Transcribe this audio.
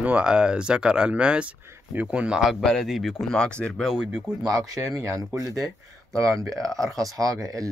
نوع ذكر الماس، بيكون معاك بلدي، بيكون معاك زرباوي، بيكون معاك شامي، يعني كل ده طبعا ارخص حاجة.